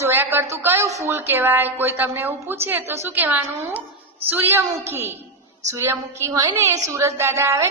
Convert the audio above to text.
જોયા કરતું કયું ફૂલ કહેવાય? કોઈ તમને એવું પૂછે તો શું કહેવાનું? સૂર્યમુખી. સૂર્યમુખી હોય ને, એ સૂરજ દાદા આવે.